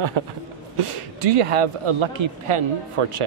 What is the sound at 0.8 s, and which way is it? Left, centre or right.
Speech, right.